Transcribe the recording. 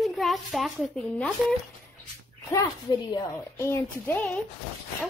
Crafts back with another craft video, and today I'm